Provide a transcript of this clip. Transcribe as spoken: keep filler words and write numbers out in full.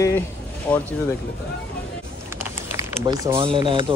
और चीज़ें देख लेते हैं। तो भाई सामान लेना है तो।